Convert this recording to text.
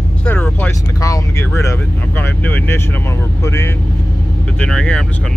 Instead of replacing the column to get rid of it, I'm gonna have new ignition I'm gonna put in. But then right here, I'm just gonna